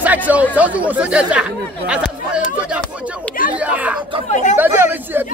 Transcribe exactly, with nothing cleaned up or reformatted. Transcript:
Kyerɛ wo sɛ wo so wɔ soldiers a, Asantefoɔ yɛ sogyafoɔ kyɛ wɔ biara baabi a bɛsi.